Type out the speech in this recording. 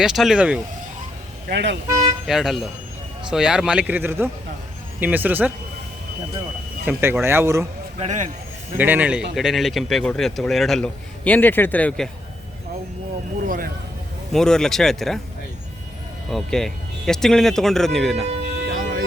ಎಷ್ಟು ಹಲ್ಲಿದಾವೆ ಇವು? ಎರಡಲ್ಲ. ಎರಡು ಹಲ್ಲು. ಸೊ ಯಾರು ಮಾಲೀಕರು ಇದ್ರದ್ದು? ನಿಮ್ಮ ಹೆಸರು ಸರ್? ಕೆಂಪೇಗೌಡ. ಕೆಂಪೇಗೌಡ. ಯಾವ ಊರು? ಗಡೇನಹಳ್ಳಿ. ಗಡೇನಹಳ್ಳಿ. ಗಡೇನಹಳ್ಳಿ ಕೆಂಪೇಗೌಡರು. ಎತ್ತುಗಳು ಎರಡು ಹಲ್ಲು. ಏನು ರೇಟ್ ಹೇಳ್ತೀರಾ ಇವಕ್ಕೆ? ನಾವು 3.5. 3.5 ಲಕ್ಷ ಹೇಳ್ತೀರಾ? ಓಕೆ. ಎಷ್ಟು ತಿಂಗಳಿಂದ ತೊಗೊಂಡಿರೋದು ನೀವು ಇದನ್ನು? ನಾವು.